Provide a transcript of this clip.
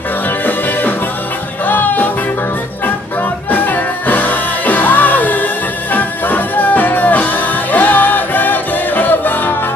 Oh, we will lift up your name. Oh, we will lift up your name. Oh, great Jehovah.